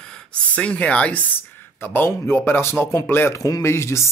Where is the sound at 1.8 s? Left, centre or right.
Left.